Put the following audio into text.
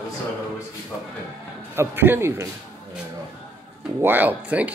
The Soho Whiskey Club pin. A pin even. There you are. Wild, thank you.